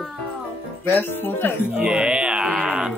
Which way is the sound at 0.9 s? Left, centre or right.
Left.